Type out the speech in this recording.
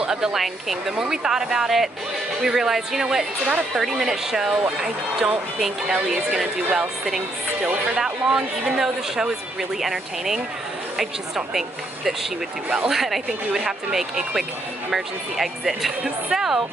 Of the Lion King. The more we thought about it, we realized, you know what, it's about a 30-minute show. I don't think Ellie is gonna do well sitting still for that long, even though the show is really entertaining. I just don't think that she would do well, and I think we would have to make a quick emergency exit. So